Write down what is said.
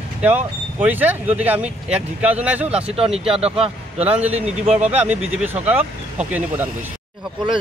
তেওঁ কৰিছে। গতিকে আমি এক ধিক্কাৰ জনাইছোঁ। লাচিতৰ নীতি আদৰ্শ জলাঞ্জলি নিদিবৰ বাবে আমি বিজেপি চৰকাৰক সকীয়নি প্ৰদান কৰিছোঁ। সকলোৱে।